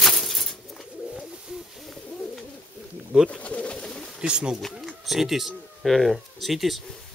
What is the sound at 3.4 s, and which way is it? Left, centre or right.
Pigeon, left.